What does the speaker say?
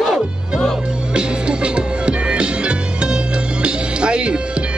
Aí.